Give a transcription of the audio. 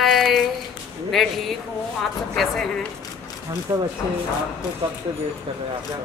हाय, मैं ठीक हूँ, आप सब कैसे हैं? हम सब अच्छे हैं। आपको कब से वेट कर रहे हैं आपका?